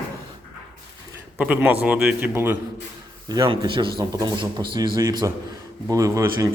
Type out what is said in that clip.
Попідмазали деякі були ямки, ще щось там, тому що після ізогіпса були величенькі.